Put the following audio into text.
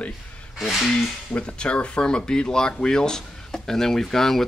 Will be with the Terrafirma beadlock wheels, and then we've gone with